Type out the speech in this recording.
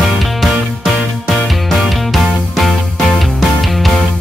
(no speech)